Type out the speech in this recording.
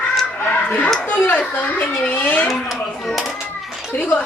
이 협동이라 했어, 선생님이. 그리고.